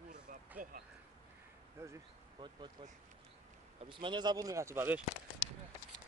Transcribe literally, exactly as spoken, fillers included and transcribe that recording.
Kurva boha. Leži. Poď, poď, poď. Aby sme nezabudli na teba, vieš.